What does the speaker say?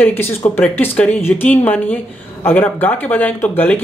तरीके से इसको प्रैक्टिस करिए, यकीन मानिए अगर आप गा के बजाएंगे तो गले की।